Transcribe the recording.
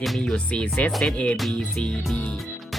จะมีอยู่ 4 เซตเซต A B C D.